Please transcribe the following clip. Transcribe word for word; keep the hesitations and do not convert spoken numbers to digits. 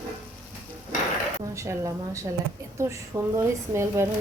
মাশাআল্লাহ মাশাআল্লাহ, এত সুন্দর স্মেল বের।